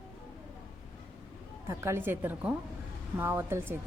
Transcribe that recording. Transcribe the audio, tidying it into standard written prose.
தக்காளி சேர்த்துருக்கோம், மாவத்தல் சேர்த்து.